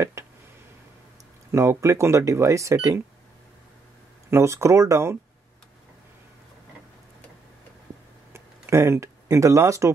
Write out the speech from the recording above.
Now click on the device setting. Now scroll down, and in the last